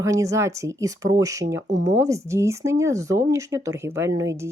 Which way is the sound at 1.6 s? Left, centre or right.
Right.